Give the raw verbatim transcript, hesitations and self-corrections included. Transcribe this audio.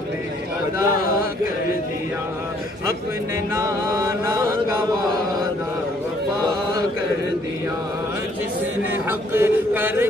अदा कर दिया, अपने नाना का वादा वफा कर दिया। जिसने हक कर।